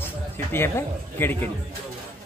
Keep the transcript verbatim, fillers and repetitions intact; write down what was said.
ସେଠି ହେବେ କେଡ଼ି କେଡ଼ି।